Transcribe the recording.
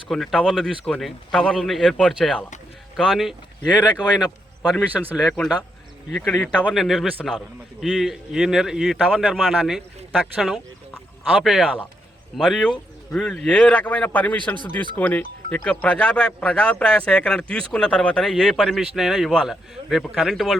కొన్ని టవర్లు తీసుకొని టవర్లని ఏర్పాటు చేయాలి. కానీ ఏ రకమైన పర్మిషన్స్ లేకుండా ఇక్కడ ఈ టవర్ని నిర్మిస్తున్నారు. ఈ టవర్ నిర్మాణాన్ని తక్షణం ఆపేయాల. మరియు వీళ్ళు ఏ రకమైన పర్మిషన్స్ తీసుకొని ఇక్కడ ప్రజాభిప్రాయ సేకరణ తీసుకున్న తర్వాతనే ఏ పర్మిషన్ అయినా ఇవ్వాలి. రేపు కరెంటు వాళ్ళు.